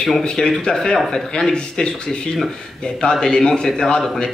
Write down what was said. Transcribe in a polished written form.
Parce qu'il y avait tout à faire en fait, rien n'existait sur ces films, il n'y avait pas d'éléments, etc. Donc on est